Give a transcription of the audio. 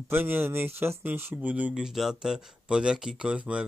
Úplně nejšťastnější budu, když dáte pod jakýkoliv moje.